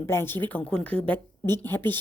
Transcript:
แปลงชีวิตของคุณคือ Big Happy.